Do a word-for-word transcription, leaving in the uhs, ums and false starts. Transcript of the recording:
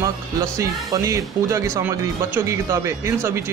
नमक, लस्सी, पनीर, पूजा की सामग्री, बच्चों की किताबें, इन सभी चीज़।